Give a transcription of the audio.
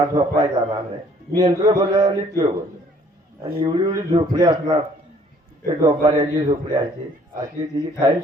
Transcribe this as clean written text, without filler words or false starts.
झोपाय जाणार नाही. मेंढरं भलं आणि ते भलं, आणि एवढी एवढी झोपडी असणार, ते डोबाऱ्याची झोपडी अशी अशी तिची कायम.